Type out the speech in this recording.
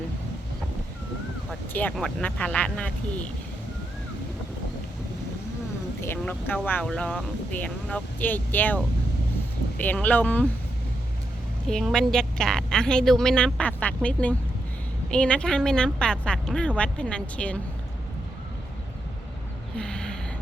ขอเชือกหมดนะภาระหน้าที่ เสียงนกกระเหว่าร้อง เสียงนกเจ้แจ้ว เสียงลม เสียงบรรยากาศอ่ะให้ดูแม่น้ำป่าสักนิดนึง นี่นะคะแม่น้ำป่าสักหน้าวัดพนัญเชิง